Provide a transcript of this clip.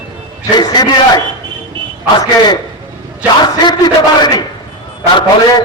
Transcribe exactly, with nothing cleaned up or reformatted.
সেই সিবিআই আজকে চার্জশিট দিতে পারেনি, তার ফলে।